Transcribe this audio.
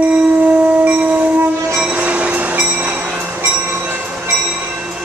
(no speech)